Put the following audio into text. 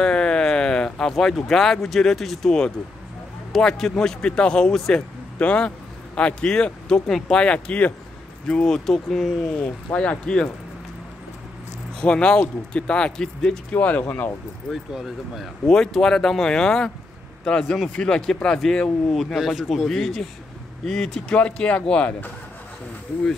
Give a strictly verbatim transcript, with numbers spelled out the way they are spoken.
É a voz do Gago, direito de todo. Tô aqui no Hospital Raul Sertã, aqui, tô com o pai aqui, eu tô com o pai aqui, Ronaldo, que tá aqui desde que hora, Ronaldo? oito horas da manhã. oito horas da manhã, trazendo o filho aqui para ver o negócio de Covid. Covid. E de que hora que é agora? São duas.